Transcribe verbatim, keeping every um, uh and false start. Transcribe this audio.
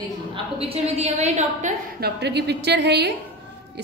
देखिए आपको पिक्चर में दिया हुआ है डॉक्टर, डॉक्टर की पिक्चर है ये।